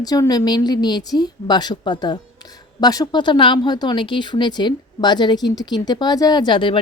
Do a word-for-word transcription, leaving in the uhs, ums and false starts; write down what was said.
জন্য মেনলি নিয়েছি বাসক পাতা। বাসক পাতা নাম হয়তো অনেকেই শুনেছেন, বাজারে কিন্তু কিনতে পাওয়া যায়, আর যাদের বাড়ি।